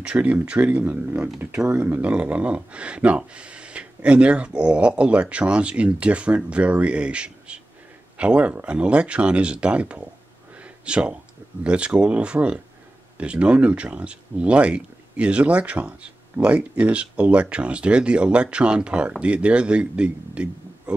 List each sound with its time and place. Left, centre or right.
0.0 s speech: centre
2.0 s speech: centre
10.6 s a sound: centre
11.6 s speech: centre